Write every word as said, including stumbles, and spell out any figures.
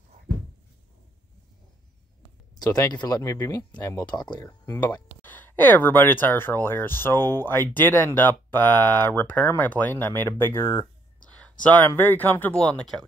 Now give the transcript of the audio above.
So thank you for letting me be me, and we'll talk later. Bye-bye. Hey everybody, it's Irish Rebel here. So I did end up uh, repairing my plane. I made a bigger... Sorry, I'm very comfortable on the couch.